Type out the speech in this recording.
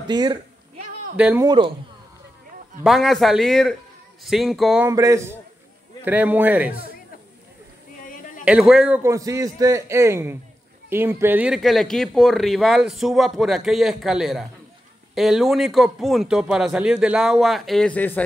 Partir del muro. Van a salir 5 hombres, 3 mujeres. El juego consiste en impedir que el equipo rival suba por aquella escalera. El único punto para salir del agua es esa.